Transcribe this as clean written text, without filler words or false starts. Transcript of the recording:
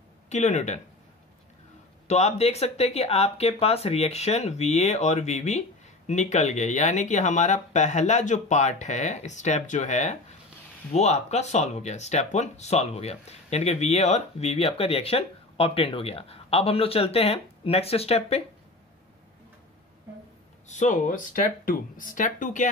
Kilo newton. तो आप देख सकते हैं कि आपके पास रिएक्शन VA और VB निकल गए, यानी कि हमारा पहला जो पार्ट है, स्टेप जो है वो आपका सॉल्व हो गया, स्टेप 1 सॉल्व हो गया, यानी कि VA और VB आपका रिएक्शन ऑब्टेन्ड हो गया। अब हम लोग चलते हैं नेक्स्ट स्टेप पे। सो स्टेप 2 क्या